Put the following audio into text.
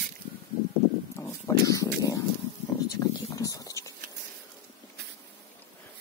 Вот большие. Видите, какие красоточки.